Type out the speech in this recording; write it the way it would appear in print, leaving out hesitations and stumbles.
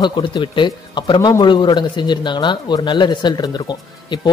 கொடுத்து விட்டு அப்புறமா முழு ஊரடங்கு செஞ்சிருந்தாங்கன்னா ஒரு நல்ல ரிசல்ட் இருந்திருக்கும். இப்போ.